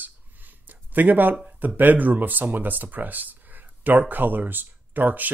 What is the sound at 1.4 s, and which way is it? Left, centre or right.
Speech, right.